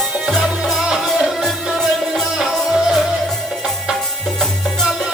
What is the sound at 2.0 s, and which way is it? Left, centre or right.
Music, centre.